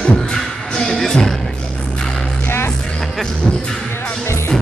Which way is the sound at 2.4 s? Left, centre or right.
Left.